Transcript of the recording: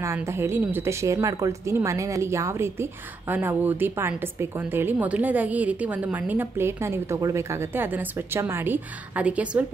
ಅಂತ ಹೇಳಿ ನಿಮ್ಮ ಜೊತೆ ಶೇರ್ ಮಾಡ್ಕೊಳ್ತಿದ್ದೀನಿ. ಮನೆಯಲ್ಲಿ ಯಾವ ರೀತಿ ನಾವು ದೀಪ ಅಂಟಿಸ್ಬೇಕು ಅಂತ ಹೇಳಿ. ಮೊದಲನೇದಾಗಿ ಈ ರೀತಿ ಒಂದು ಮಣ್ಣಿನ ಪ್ಲೇಟ್ನ ನೀವು ತೊಗೊಳ್ಬೇಕಾಗತ್ತೆ. ಅದನ್ನು ಸ್ವಚ್ಛ ಮಾಡಿ ಅದಕ್ಕೆ ಸ್ವಲ್ಪ